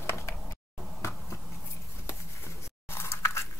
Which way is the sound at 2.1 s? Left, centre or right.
Left.